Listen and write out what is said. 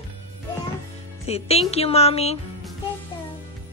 Yeah. Say thank you, Mommy. Thank you.